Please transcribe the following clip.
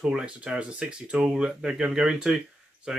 Tall Exotera is a 60 tall that they're going to go into. So